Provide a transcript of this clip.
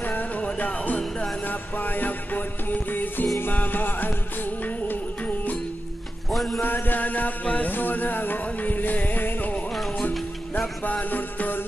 Roda onda na payak poti di si mama antutu. On madana pasona ngoni lero on dapanortor.